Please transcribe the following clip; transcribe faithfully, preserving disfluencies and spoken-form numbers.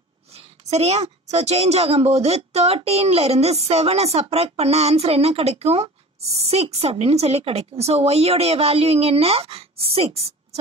சரியா? So change ஆகும்போது தேர்ட்டீன்ல இருந்து செவனை சப்ராக்ட் பண்ண ஆன்சர் என்ன கிடைக்கும்? சிக்ஸ் அப்படின்னு சொல்லி கிடைக்கும். ஸோ ஒய்யோடைய வேல்யூ இங்கே என்ன? சிக்ஸ்.